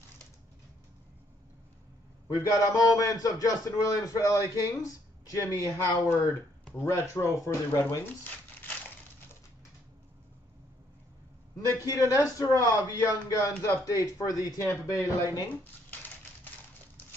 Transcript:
We've got a moments of Justin Williams for LA Kings. Jimmy Howard retro for the Red Wings. Nikita Nesterov, Young Guns update for the Tampa Bay Lightning.